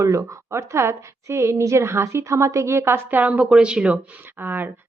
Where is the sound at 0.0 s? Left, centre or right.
Right.